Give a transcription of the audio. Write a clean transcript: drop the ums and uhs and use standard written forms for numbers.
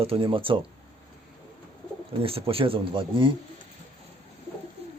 To nie ma co. To niech se posiedzą 2 dni.